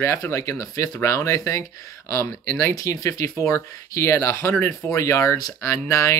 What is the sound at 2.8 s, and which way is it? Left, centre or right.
Speech, left.